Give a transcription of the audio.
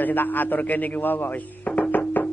Sing tak aturke niki wae kok wis.